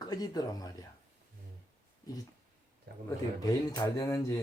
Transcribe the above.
꺼지더란 말이야. 이게 어떻게 배인이 잘 되는지.